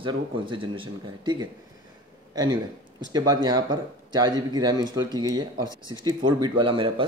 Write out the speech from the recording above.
वो कौन से जनरेशन का है, ठीक है। एनीवे, उसके बाद यहाँ पर 4 GB की रैम इंस्टॉल की गई है और 64 बिट वाला मेरे पास।